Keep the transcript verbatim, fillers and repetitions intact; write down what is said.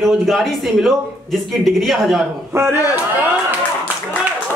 बेरोजगारी से मिलो जिसकी डिग्रियां हजार हो। अरे।